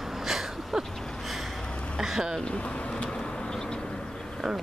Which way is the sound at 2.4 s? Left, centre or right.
Left.